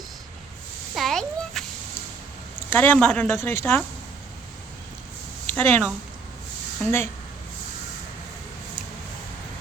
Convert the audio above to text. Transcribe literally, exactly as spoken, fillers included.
കരയാൻ പാടുണ്ടോ ശ്രേഷ്ഠ? കരയണോ? എന്തേ?